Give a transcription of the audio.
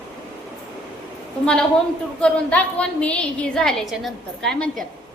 तुम्हाला home tour करून दाखवन मी ही झाल्याच्या नंतर. काय म्हणतात?